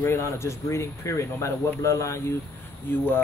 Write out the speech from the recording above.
Greyline or just breeding, period. No matter what bloodline you